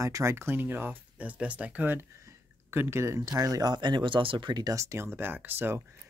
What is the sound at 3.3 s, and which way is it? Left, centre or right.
Speech, right.